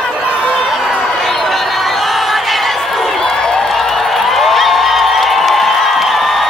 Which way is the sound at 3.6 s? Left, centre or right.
Centre.